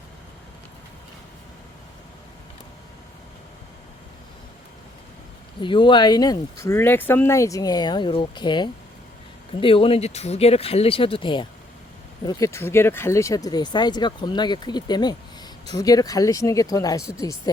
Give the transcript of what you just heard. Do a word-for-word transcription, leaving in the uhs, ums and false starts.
요 아이는 블랙 썸라이징이에요. 요렇게. 근데 요거는 이제 두 개를 갈르셔도 돼요. 이렇게 두 개를 갈르셔도 돼요. 사이즈가 겁나게 크기 때문에 두 개를 갈르시는 게 더 나을 수도 있어요.